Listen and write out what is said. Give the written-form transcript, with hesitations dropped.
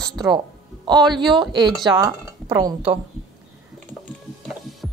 Nostro olio è già pronto.